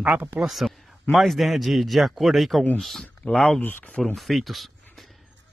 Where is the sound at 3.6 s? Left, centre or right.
Left.